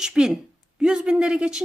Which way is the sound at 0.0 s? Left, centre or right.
Centre.